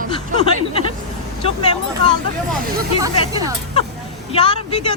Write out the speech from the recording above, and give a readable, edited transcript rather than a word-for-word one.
Aynen. Çok memnun kaldım. Hizmetin. Yarın video.